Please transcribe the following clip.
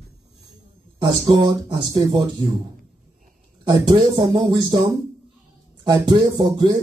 As God has favored you. I pray for more wisdom. I pray for grace.